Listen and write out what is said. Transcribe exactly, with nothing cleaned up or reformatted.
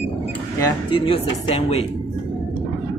Yeah, didn't use the same way.